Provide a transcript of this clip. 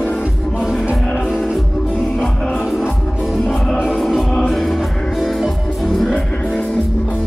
Mátala, mátala, mátala, compadre.